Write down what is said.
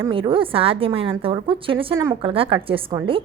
మీరు సాధ్యమైనంత వరకు చిన్న చిన్న ముక్కలుగా కట్ చేసుకోండి.